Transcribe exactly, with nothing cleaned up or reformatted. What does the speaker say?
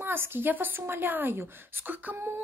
Маски, я вас умоляю. Сколько можно?